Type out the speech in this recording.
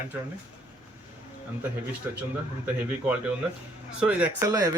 చూడండి, ఎంత heavy stretch ఉందో, ఎంత హెవీ క్వాలిటీ ఉందో. సో ఇది ఎక్సెల్లో.